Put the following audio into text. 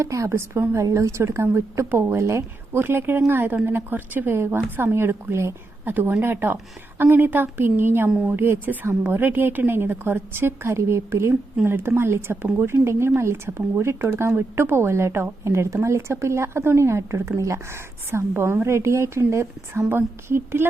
Table spoon വെള്ളം ഒഴിച്ചു കൊടുക്കാൻ വിട്ടു പോവല്ലേ. ഉരുളക്കിഴങ്ങ് ആയതുകൊണ്ട് തന്നെ കുറച്ച് വേവാൻ സമയമെടുക്കൂലേ, അതുകൊണ്ടാട്ടോ. അങ്ങനെ ഇതാ പിന്നെയും ഞാൻ മൂടി വെച്ച് സംഭവം റെഡി ആയിട്ടുണ്ടെങ്കിൽ ഇത് കുറച്ച് കറിവേപ്പിലയും നിങ്ങളടുത്ത് മല്ലിച്ചപ്പും കൂടി ഉണ്ടെങ്കിൽ മല്ലിച്ചപ്പും കൂടി ഇട്ട് കൊടുക്കാൻ വിട്ടു പോവല്ലോ കേട്ടോ. എന്റെ അടുത്ത് മല്ലിച്ചപ്പില്ല, അതുകൊണ്ട് ഞാൻ ഇട്ട് കൊടുക്കുന്നില്ല. സംഭവം റെഡി ആയിട്ടുണ്ട്. സംഭവം കിട്ടില്ല.